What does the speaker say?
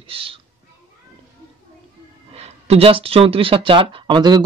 তো জাস্ট 34 আর 4 আমাদেরকে।